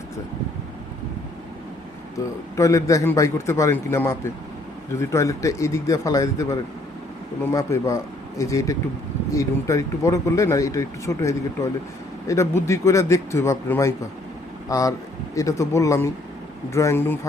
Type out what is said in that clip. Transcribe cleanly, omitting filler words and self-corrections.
তো টয়লেট দেখেন বাই করতে পারেন কিনা মাপে, যদি টয়লেটটা এদিক দিয়ে ফালাই দিতে পারেন কোনো মাপে, বা এই যে এটা একটু এই রুমটা একটু বড় করলেন আর এটা একটু ছোট এদিকে টয়লেট, এটা বুদ্ধি করে দেখতে হবে আপনার মাইপা। আর এটা তো বললামই ড্রয়িং রুম।